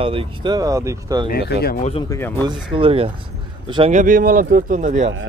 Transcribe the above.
Ikkita, ikkita. Men qilganman, o'zim qilganman. O'zingiz qildirgansiz. O'shanga bemalol 4 tonna deyapsiz.